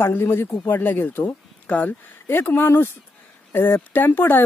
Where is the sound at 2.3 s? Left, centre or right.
Left.